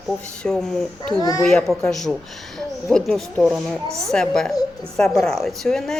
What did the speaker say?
По всьому тулубу я покажу. В одну сторону себе забрали цю енергію.